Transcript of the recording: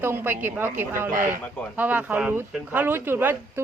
ตรงไปเก็บเอาเก็บเอาเลย มาก่อน เพราะว่าเขารู้จุดว่า